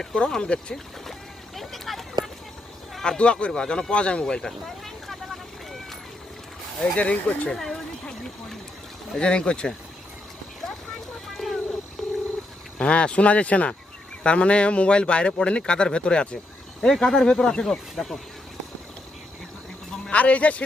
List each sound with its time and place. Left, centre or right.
0.0 s speech: centre
1.5 s a sound: centre
3.0 s speech: centre
6.9 s speech: left
7.5 s speech: centre
11.3 s a sound: centre
12.8 s speech: centre
19.9 s speech: left